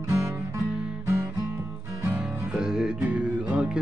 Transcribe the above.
Près du.